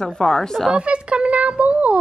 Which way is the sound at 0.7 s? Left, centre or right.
Right.